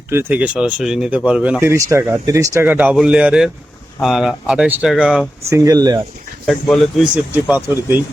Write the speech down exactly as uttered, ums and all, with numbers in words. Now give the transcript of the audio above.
Factory থেকে সরাসরি নিতে পারবেন। তিরিশ টাকা, তিরিশ টাকা ডাবল লেয়ারের আর আঠাইশ টাকা সিঙ্গেল লেয়ার। এক বলে দুই সেফটি পাথর দিই।